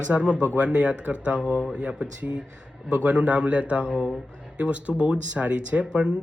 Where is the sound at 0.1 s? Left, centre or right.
Right.